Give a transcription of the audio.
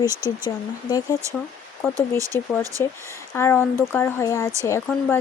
বৃষ্টির জন্য। দেখেছো কত বৃষ্টি পড়ছে আর অন্ধকার হয়ে আছে। এখন।